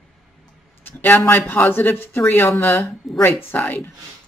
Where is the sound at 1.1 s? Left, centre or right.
Left.